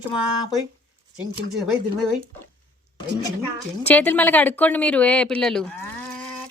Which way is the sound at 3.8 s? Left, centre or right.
Centre.